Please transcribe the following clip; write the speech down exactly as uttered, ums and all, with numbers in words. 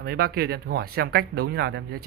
Mấy bác kia thì em thử hỏi xem cách đấu như nào thì em sẽ.